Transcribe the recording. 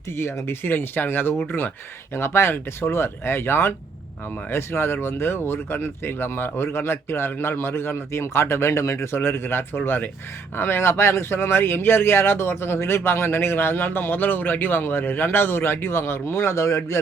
தூக்கி அங்கே விசிறி அடிச்சிட்டானுங்க. அதை விட்ருங்க. எங்கள் அப்பா என்கிட்ட சொல்லுவார், ஏ ஜான், ஆமாம், இயேசுநாதர் வந்து ஒரு கன்னத்தில் அறைந்தால் மறு கன்னத்தையும் காட்ட வேண்டும் என்று சொல்லியிருக்கிறார், சொல்வார். ஆமாம், எங்கள் அப்பா எனக்கு சொன்ன மாதிரி எம்ஜிஆருக்கு யாராவது ஒருத்தவங்க சொல்லியிருப்பாங்கன்னு நினைக்கிறேன். அதனால தான் முதல்ல ஒரு அடி வாங்குவார், ரெண்டாவது ஒரு அடி வாங்குவார், மூணாவது ஒரு அடி.